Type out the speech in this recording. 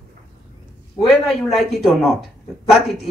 Whether you like it or not, that it